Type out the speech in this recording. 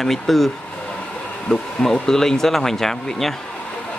24, đục mẫu tứ linh rất là hoành tráng quý vị nhé.